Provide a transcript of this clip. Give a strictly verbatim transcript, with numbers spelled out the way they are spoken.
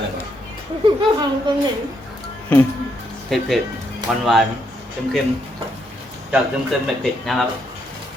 เผ็ดเผ็ดหวานหวานเค็มเค็มๆจากเค็มเค็มเผ็ดเผ็ดนะครับ